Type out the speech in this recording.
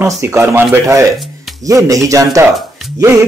शिकार मान बैठा है। ये नहीं जानता ये।